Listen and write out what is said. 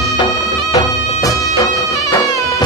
(no speech)